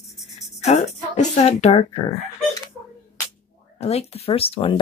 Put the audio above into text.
How is that darker? I like the first one.